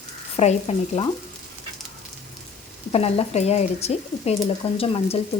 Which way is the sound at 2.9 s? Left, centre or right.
Left.